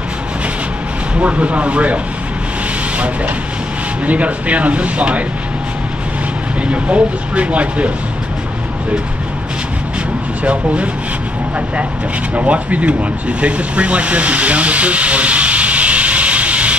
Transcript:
Board goes on a rail, like that. And then you got to stand on this side, and you hold the string like this. See? You see how I hold it? Like that? Yeah. Now watch me do one. So you take the string like this, you go down the surfboard.